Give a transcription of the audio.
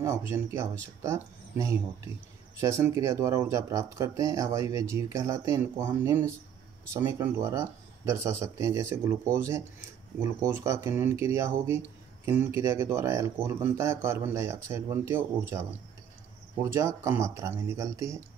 Oxygen की आवश्यकता नहीं होती। श्वसन क्रिया द्वारा ऊर्जा प्राप्त करते हैं। अवायवीय जीव कहलाते हैं। इनको हम निम्न समीकरण द्वारा दर्शा सकते हैं। जैसे ग्लूकोज है, ग्लूकोज का किण्वन क्रिया होगी, किण्वन क्रिया के द्वारा अल्कोहल बनता है, कार्बन डाइऑक्साइड बनती है और ऊर्जा बनती है। ऊर्जा कम मात्रा में निकलती है।